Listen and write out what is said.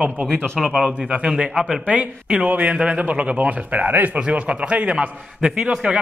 Un poquito solo para la utilización de Apple Pay y luego evidentemente pues lo que podemos esperar, ¿eh? Dispositivos 4G y demás. Deciros que el